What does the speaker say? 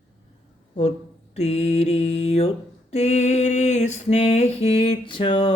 ഒത്തിരി ഒത്തിരി സ്നേഹിച്ചോ.